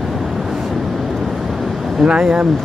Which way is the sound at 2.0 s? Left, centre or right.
Centre.